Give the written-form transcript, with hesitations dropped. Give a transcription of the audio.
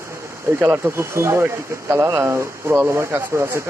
এই কালারটা খুব সুন্দর একটি কালার, আর পুরো অল ওভার কাজ করা আছে এটা।